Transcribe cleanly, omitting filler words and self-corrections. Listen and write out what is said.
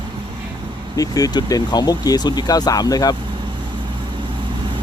นี่คือจุดเด่นของบุ้งกี 0.93 นะครับ